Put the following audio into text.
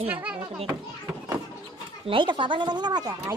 वो तो देख। नहीं तो पावर में नहीं ना भाचा।